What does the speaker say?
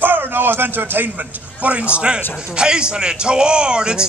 Inferno of entertainment, but instead hasten it toward its